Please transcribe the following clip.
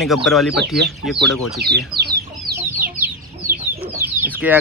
गब्बर वाली पट्टी है, ये कुड़क हो चुकी है। इसके।